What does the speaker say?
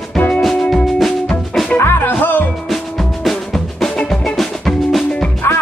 Idaho.